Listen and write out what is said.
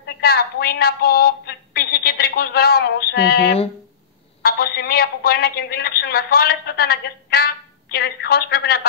Που είναι από π.χ. κεντρικούς δρόμους, από σημεία που μπορεί να κινδυνεύσουν με φόλες, τότε αναγκαστικά και δυστυχώς πρέπει να